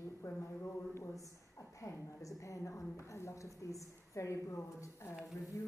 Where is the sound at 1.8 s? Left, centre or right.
Left.